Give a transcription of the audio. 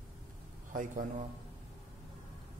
Hi Canva.